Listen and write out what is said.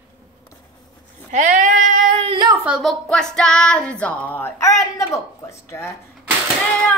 Hello, fellow Book Questers! It's I, Aaron the Book Quester. Today